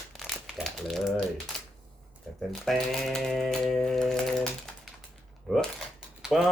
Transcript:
แกะเลย แต่เต้นเต้น เฮ้ย